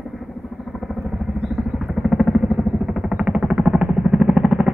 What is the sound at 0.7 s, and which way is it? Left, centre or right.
Vehicle, centre.